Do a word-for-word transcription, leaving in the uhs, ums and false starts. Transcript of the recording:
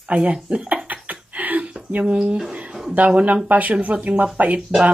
Ayan. Yung dahon ng passion fruit, yung mapait ba?